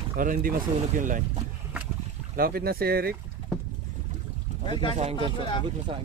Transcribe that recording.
Para hindi masunog yung line. Lapit na si Eric. Abot na sa akin ganso. Abot na sa akin.